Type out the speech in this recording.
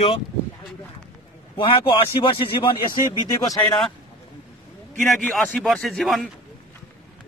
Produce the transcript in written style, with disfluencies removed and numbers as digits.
उहाँको 80 वर्ष जीवन यसै बितेको छैन, किनकि 80 वर्ष जीवन।